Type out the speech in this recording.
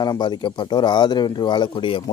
பாதிக்கப்பட்டோர், ஆதரவின்றி வாழக்கூடிய.